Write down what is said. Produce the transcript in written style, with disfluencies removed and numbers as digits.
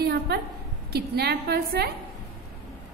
यहाँ पर कितने एप्पल्स है?